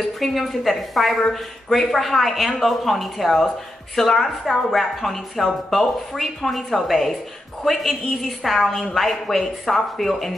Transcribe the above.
Premium synthetic fiber, great for high and low ponytails, salon style wrap ponytail, bolt free ponytail base, quick and easy styling, lightweight, soft feel, and